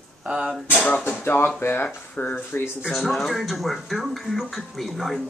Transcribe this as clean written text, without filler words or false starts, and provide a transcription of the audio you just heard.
Brought the dog back for reasons unknown. It's not going to work. Don't look at me like